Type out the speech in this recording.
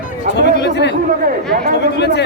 ছবি তুলেছিলেন? ছবি তুলেছে।